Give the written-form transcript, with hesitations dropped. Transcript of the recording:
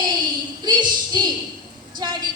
কৃষ্টি। জারি।